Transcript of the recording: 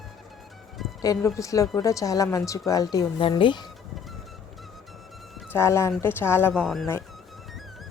10 రూపీస్లో కూడా చాలా మంచి క్వాలిటీ ఉందండి. చాలా అంటే చాలా బాగున్నాయి.